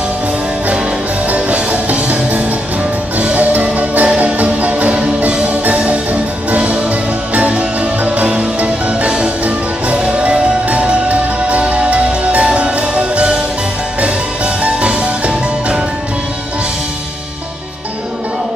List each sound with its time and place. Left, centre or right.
1.2 s music: right
6.5 s music: right